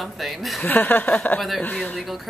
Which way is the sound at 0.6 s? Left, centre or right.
Left.